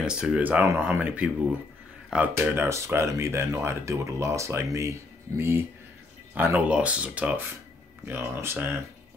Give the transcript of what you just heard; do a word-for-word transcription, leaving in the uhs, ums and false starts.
This to you is I don't know how many people out there that are subscribed to me that know how to deal with a loss like me. Me, I know losses are tough. You know what I'm saying?